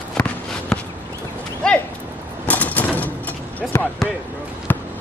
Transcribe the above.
Hey! That's my dread, bro.